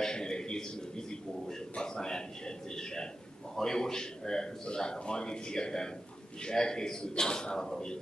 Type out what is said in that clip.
Versenyre készülő vízipólósok használják is edzésre a hajós uszodát a Margit-szigeten, és elkészült használatba.